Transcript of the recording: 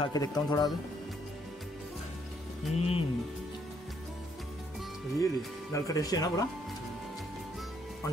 खा के देखता हूँ थोड़ा अभी। रियली दाल का टेस्टी है ना पूरा।